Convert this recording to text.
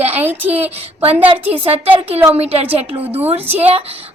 અહીંથી 15થી 17 કિલોમીટર જેટલું દૂર છે.